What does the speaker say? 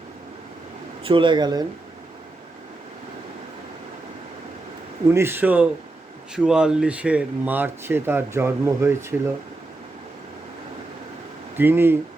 চলে গেলেন। 1944-এর মার্চে তার জন্ম হয়েছিল। তিনি